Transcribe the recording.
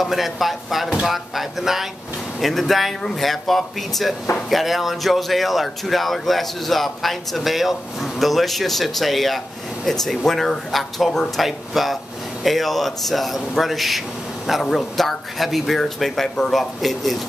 Coming at 5 o'clock, 5 to 9, in the dining room, half off pizza. Got Alan Joe's Ale, our $2 glasses, pints of ale. Delicious. It's a winter, October type ale. It's reddish, not a real dark, heavy beer. It's made by Berghoff. It is